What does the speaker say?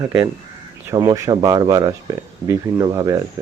থাকেন, সমস্যা বারবার আসবে, বিভিন্নভাবে আসবে।